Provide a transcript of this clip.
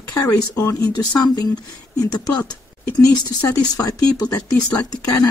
Carries on into something in the plot. It needs to satisfy people that dislike the canon.